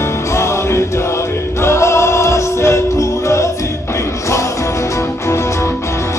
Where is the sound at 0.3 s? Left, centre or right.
Left.